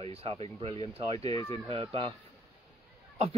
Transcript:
Having brilliant ideas in her bath. I've